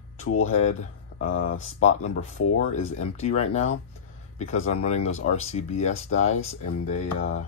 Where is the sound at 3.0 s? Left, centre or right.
Centre.